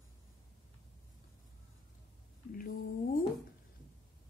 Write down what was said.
Lu.